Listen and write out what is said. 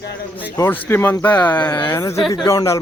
Sports team అంతా ఎనర్జెటిక్గా ఉండాలి.